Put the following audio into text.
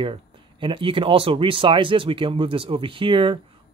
And you can also resize this. We can move this over here.